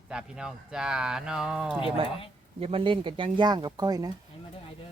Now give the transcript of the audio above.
จ้าพี่น้องจ้าเนาะ อย่ามาเล่นกันย่างๆกับก้อยนะ ให้มาเด้อไอเด้อ